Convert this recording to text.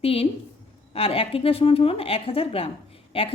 3 আর 1 কিগ্রা সমান সমান 1000 গ্রাম।